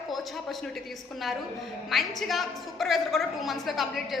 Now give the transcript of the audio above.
Coach opportunity తీసుకున్నారు. మంచిగా supervisor కూడా 2 మంత్స్లో కంప్లీట్.